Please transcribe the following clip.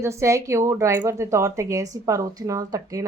دسیا ہے کہ اوہ ڈرائیور دے طور تے گئے سی، پر اوتھے نال دھکے۔